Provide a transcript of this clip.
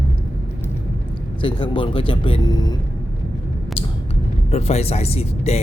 ซึ่งข้างบนก็จะเป็น รถไฟสายสีแด